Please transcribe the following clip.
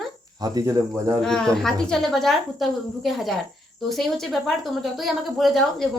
হাতি চলে বাজার, কুত্তা হাতি চলে বাজার, কুত্তা ভুকে হাজার। তো সেই হচ্ছে ব্যাপার। তোমরা যতই আমাকে বলে যাও যে।